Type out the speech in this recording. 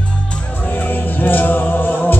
Angel.